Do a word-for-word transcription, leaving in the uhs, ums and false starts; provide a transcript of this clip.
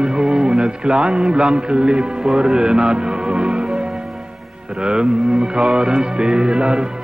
Hornets klang bland klipporna dör. Strömkaren spelar.